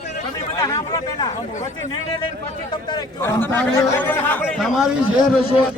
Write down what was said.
તમે બધા સાંભળો પહેલા, પછી નિર્ણય લઈને પછી તમ તારે કયો. તમારી જે રજૂઆત.